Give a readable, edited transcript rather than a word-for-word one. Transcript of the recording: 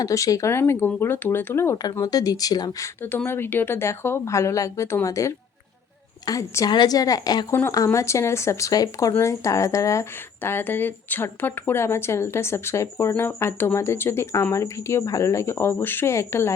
তো সেই কারণে আমি গমগুলো তুলে তুলে ওটার মধ্যে দিচ্ছিলাম। তো তোমরা ভিডিওটা দেখো, ভালো লাগবে তোমাদের। আর যারা যারা এখনও আমার চ্যানেল সাবস্ক্রাইব করো নাই, তারা তারা তাড়াতাড়ি ঝটফট করে আমার চ্যানেলটা সাবস্ক্রাইব করে নাও। আর তোমাদের যদি আমার ভিডিও ভালো লাগে অবশ্যই একটা লাইক।